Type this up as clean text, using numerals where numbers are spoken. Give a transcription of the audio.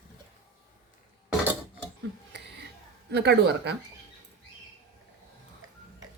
കടുക് വറക്കാം.